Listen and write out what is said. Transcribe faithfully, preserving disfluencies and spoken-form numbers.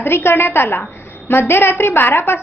साजरी करण्यात आला. मध्यरात्री बारा पासून.